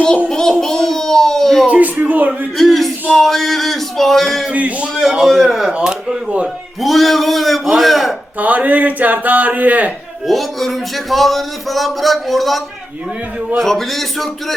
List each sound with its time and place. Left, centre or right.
0.3 s child singing: centre
0.6 s a sound: centre
1.7 s speech: right
2.6 s speech: centre
4.5 s a man's voice: right
4.9 s speech: centre
5.7 s speech: centre
6.8 s speech: centre
8.4 s speech: right
10.2 s speech: centre